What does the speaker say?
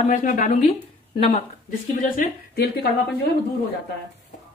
मैं इसमें डालूंगी नमक, जिसकी वजह से तेल के कड़वापन जो है वो दूर हो जाता है।